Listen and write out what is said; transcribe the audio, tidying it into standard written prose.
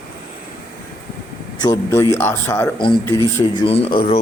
14ই Ashadh 29শে June.